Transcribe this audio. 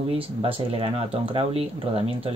Nubis, Vasek le ganó a Tom Crowley, Rodamiento.